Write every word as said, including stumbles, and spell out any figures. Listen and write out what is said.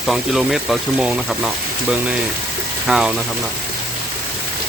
สองกิโลเมตรต่อชั่วโมงนะครับเนาะเบิ่งในข่าวนะครับเนาะ